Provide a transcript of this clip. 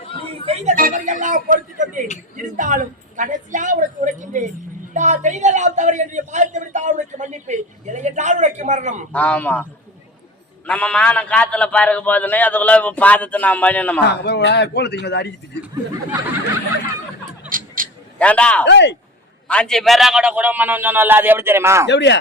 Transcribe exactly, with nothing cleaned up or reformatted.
நீ செய்த தவறுகெல்லாம் பொறுத்துக் கொண்டேன். இருந்தாலும் கடைசியா உனக்கு உரைக்கின்றேன். நான் செய்தெல்லாம் தவறு என்று பார்த்து விட்டால் உனக்கு மன்னிப்பு, இல்லை என்றால் உனக்கு மரணம். ஆமா, நம்ம மானம் காத்துல பறக்க போகுதுன்னு அதுக்குள்ள இப்ப பாதத்தை நான் பண்ணணுமா? கோலத்துக்கு அடிக்கிறதுக்கு. ஏண்டா? ஏய். அஞ்சு பேரா கூட குடும்பம் பண்ணணும்னு சொன்னோம்ல, அது எப்படி தெரியுமா? எப்படியா?